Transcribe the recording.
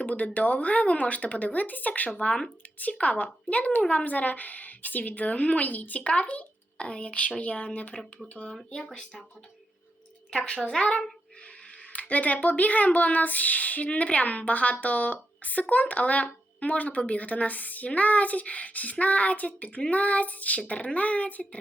Буде довге, ви можете подивитися, якщо вам цікаво. Я думаю, вам зараз всі відео мої цікаві, якщо я не перепутала. Якось так от. Так що зараз давайте побігаємо, бо у нас ще не прям багато секунд, але можна побігати. У нас 17, 16, 15, 14,